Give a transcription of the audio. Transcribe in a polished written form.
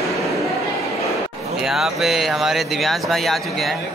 यहाँ पे हमारे दिव्यांश भाई आ चुके हैं।